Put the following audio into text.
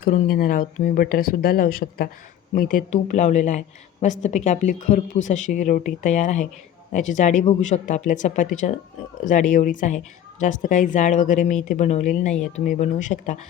करून घेणार आहोत. तुम्ही बटरसुद्धा लावू शकता. मी इथे तूप लावलेलं आहे. मस्तपैकी आपली खरपूस अशी रोटी तयार आहे. याची जाडी बघू शकता, आपल्या चपातीच्या जाडी एवढीच आहे. जास्त काही जाड वगैरे मी इथे बनवलेली नाही आहे, तुम्ही बनवू शकता.